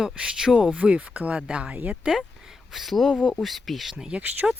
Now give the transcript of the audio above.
Що ви вкладаєте в слово "успішний"? Якщо